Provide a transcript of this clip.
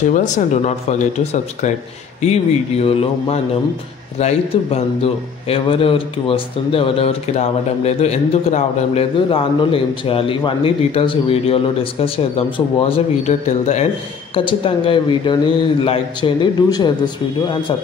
And do not forget to subscribe. ఈ వీడియోలో మనం రైతు బంధు ఎవరెవరికి వస్తుంది, ఎవరెవరికి రావడం లేదు, ఎందుకు రావడం లేదు, రానోళ్ళు ఏం చేయాలి, ఇవన్నీ డీటెయిల్స్ ఈ వీడియోలో డిస్కస్ చేద్దాం. So watch the video till the end. ఖచ్చితంగా ఈ వీడియోని లైక్ చేయండి. Do share this video and subscribe.